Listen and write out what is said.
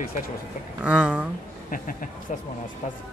Sad ćemo se trkati. Sad smo na stazi.